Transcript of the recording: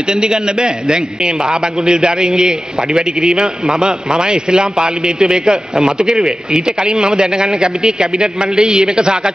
මෙතෙන්දි ගන්න බෑ. දැන් මේ මහා බැංකු නිලධාරීන්ගේ පඩි වැඩි කිරීම මමයි ඉස්සෙල්ලාම පාර්ලිමේන්තුවේ මේක මතු කෙරුවේ. ඊට කලින් මම දැනගන්න කැමති කැබිනට් මණ්ඩලයේ ඊයේ මේක සාකච්ඡා.